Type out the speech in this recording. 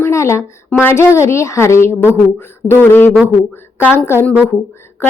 म्हणाला, माझ्या घरी हारे बहु, दोरे बहु, कांकण बहु.